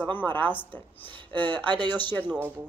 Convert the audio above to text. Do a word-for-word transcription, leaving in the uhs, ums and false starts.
Vama raste. E, ajde još jednu ovu.